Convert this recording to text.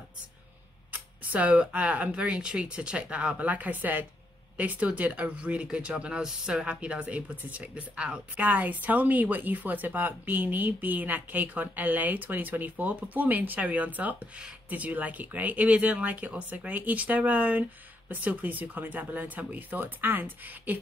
So I'm very intrigued to check that out. But like I said, they still did a really good job, and I was so happy that I was able to check this out. Guys, tell me what you thought about BINI being at KCON LA 2024, performing Cherry on Top. Did you like it? Great. If you didn't like it, also great. Each their own. But still, please do comment down below and tell me what you thought. And if